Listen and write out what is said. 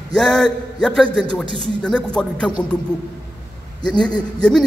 Yɛ president wɔte so yi, Nana Akufo-Addo, twa nkontompo. Yɛ.